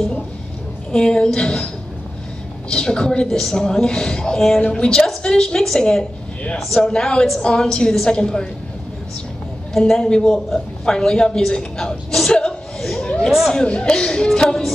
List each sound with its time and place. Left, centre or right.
0.9 s a woman's voice: centre
2.7 s a woman's voice: centre
3.3 s a woman's voice: centre
9.8 s a woman's voice: centre